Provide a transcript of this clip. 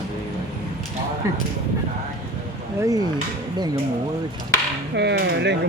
เฮ้ยเล่นกับหมู เออเล่นกับ